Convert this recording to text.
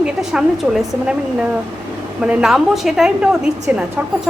গেটের সামনে চলে এসেছে, মানে আমি মানে নামবো সে টাইমটাও দিচ্ছে না, ছটফট।